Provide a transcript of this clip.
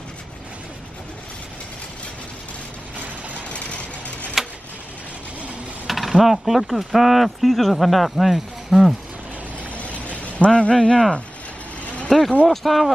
Nou, gelukkig vliegen ze vandaag niet. Maar ja, tegenwoordig staan we.